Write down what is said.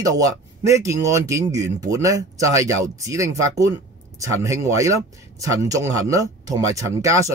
道啊，呢一件案件原本呢，就係由指定法官陳慶偉啦、陳仲衡啦同埋陳家信。